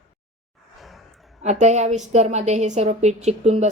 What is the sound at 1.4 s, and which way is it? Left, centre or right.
A woman's voice, right.